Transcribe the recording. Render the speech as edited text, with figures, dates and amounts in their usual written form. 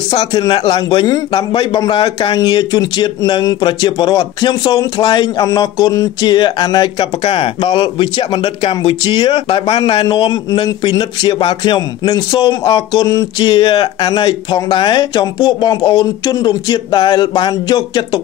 សាធារណៈឡើងវិញ ដើម្បីបម្រើការងារជូនជាតិនិងប្រជាពលរដ្ឋ។ ខ្ញុំសូមថ្លែងអំណរគុណជាអនេកបការដល់វេជ្ជបណ្ឌិតកម្ពុជា ដែលបានណែនាំនិងពិនិត្យព្យាបាលខ្ញុំ និងសូមអរគុណជាអនេកផងដែរចំពោះបងប្អូនជនរួមជាតិដែលបានយកចិត្តទុក